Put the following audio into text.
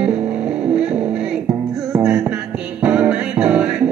Who's that knocking on my door?